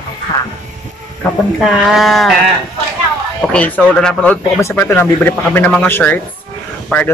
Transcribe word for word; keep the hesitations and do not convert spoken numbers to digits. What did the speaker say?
ค่ะ ขอบคุณค่ะ Okay, so napanood po kami sa Pratunam, bibili pa kami ng mga shirts para.